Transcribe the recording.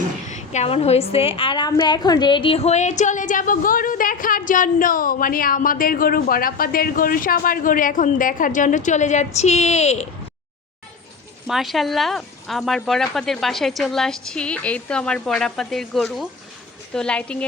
কেমন হয়েছে। আর আমরা এখন রেডি হয়ে চলে যাব গরু দেখার জন্য, মানে আমাদের গরু, বড়াপাদের গরু, সবার গরু এখন দেখার জন্য চলে যাচ্ছি। মাশাল্লাহ, আমার বড়াপাদের বাসায় চলে আসছি। এই তো আমার বড়াপাদের গরু। তো লাইটিংয়ের।